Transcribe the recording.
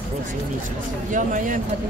Jo, Marian.